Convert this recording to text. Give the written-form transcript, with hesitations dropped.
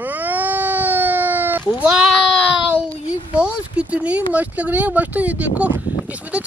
वाह, ये बस कितनी मस्त लग रही है। बस तो ये देखो, इसमें तो।